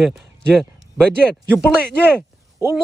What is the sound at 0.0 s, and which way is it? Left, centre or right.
Speech, centre.